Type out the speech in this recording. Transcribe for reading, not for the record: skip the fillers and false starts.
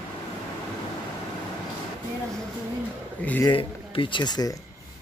ये पीछे से।